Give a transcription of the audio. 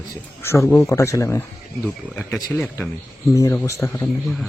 স্বর্গ কটা ছেলে মেয়ে? দুটো, একটা ছেলে একটা মেয়ে। মেয়ের অবস্থা খারাপ নাকি?